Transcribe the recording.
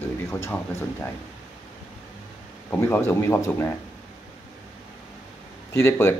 อื่นที่เขาชอบและสนใจ ผมมีความรู้สึกมีความสุขนะ ที่ได้เปิด